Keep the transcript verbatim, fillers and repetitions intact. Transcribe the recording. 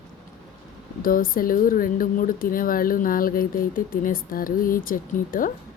దోశలు రెండు మూడు తినేవాళ్ళు నాలుగైదు అయితే తినేస్తారు ఈ చట్నీతో.